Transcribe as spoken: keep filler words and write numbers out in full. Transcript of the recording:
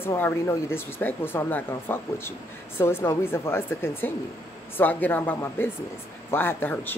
I already know you're disrespectful, so I'm not gonna fuck with you. So it's no reason for us to continue. So I get on about my business. If I have to hurt you.